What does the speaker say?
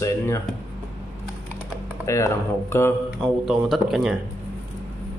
Xịn nha. Đây là đồng hồ cơ automatic cả nhà.